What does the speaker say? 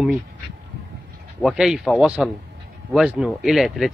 وكيف وصل وزنه إلى 30.